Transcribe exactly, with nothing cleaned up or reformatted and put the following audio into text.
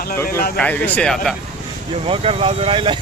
बघू काय विषय आता. मोकर लाजू राहिला.